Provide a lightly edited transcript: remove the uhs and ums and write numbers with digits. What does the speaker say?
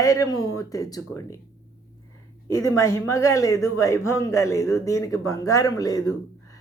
ధైర్యము తెచ్చుకోండి. ఇది మహిమగా లేదు, వైభవంగా లేదు, దీనికి బంగారం లేదు.